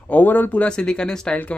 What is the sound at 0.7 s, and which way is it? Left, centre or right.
Speech, left.